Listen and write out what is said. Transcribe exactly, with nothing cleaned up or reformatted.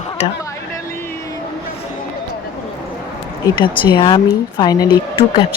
এটা এটা হচ্ছে আমি ফাইনালি একটু ক্যাপচার।